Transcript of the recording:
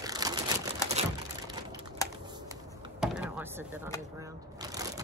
I don't want to set that on the ground.